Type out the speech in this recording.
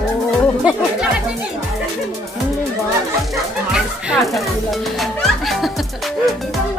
Hindi ba?